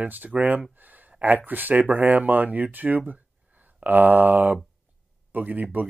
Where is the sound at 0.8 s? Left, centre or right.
Right.